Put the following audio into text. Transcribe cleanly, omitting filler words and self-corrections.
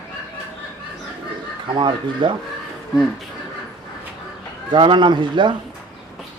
খামার হিজলা। গ্রামের নাম হিজলা।